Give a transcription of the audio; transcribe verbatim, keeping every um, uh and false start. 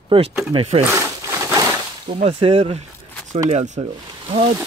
First, my friend, ¿cómo hacer soil soil? How